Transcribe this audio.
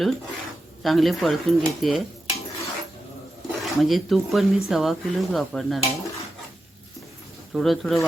चांगले परतून घेते आहे. म्हणजे तूप पण मी 1.25 किलोच वापरणार आहे. थोडं थोडं.